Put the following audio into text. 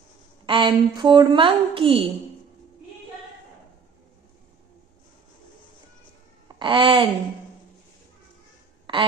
M for monkey. N.